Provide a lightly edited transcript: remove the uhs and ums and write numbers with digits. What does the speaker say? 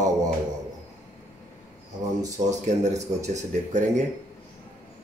वाह वाह वाह। अब हम सॉस के अंदर इसको अच्छे से डिप करेंगे।